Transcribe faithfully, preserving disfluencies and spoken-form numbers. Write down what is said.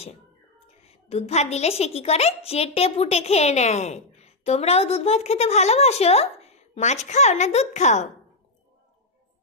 দুধ ভাত দিলে সে কি করে? চেটে পুটে খেয়ে নেয়। তোমরাও দুধ ভাত খেতে ভালোবাসো? মাছ খাও না দুধ খাও?